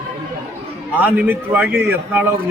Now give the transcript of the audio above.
ಆ ನಿಮಿತ್ತವಾಗಿ ಯತ್ನಾಳ್ ಅವರು.